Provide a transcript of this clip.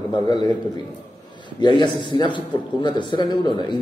Margarles el pepino. Y ahí hace sinapsis con una tercera neurona. Y